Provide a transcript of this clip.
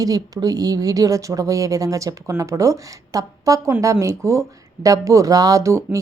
మీరు ఇప్పుడు ఈ వీడియోలో చూడబోయే విధంగా చెప్పుకున్నప్పుడు తప్పకుండా మీకు డబ్బు రాదు. మీ